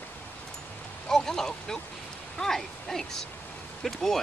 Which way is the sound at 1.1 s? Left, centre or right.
Centre.